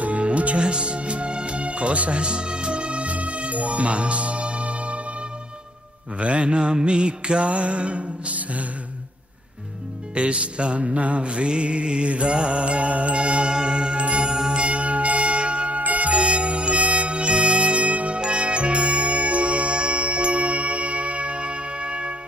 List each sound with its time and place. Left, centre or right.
0.0 s music: right
0.6 s music: right
6.1 s mantra: right
10.1 s mantra: right
14.5 s music: right
15.8 s music: right
18.1 s music: right
18.9 s music: right